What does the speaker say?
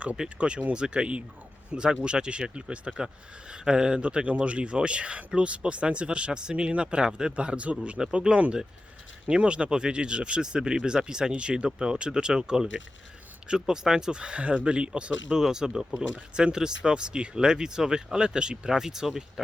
kocią muzykę i zagłuszacie się, jak tylko jest taka do tego możliwość. Plus powstańcy warszawscy mieli naprawdę bardzo różne poglądy. Nie można powiedzieć, że wszyscy byliby zapisani dzisiaj do PO czy do czegokolwiek. Wśród powstańców były osoby o poglądach centrystowskich, lewicowych, ale też i prawicowych.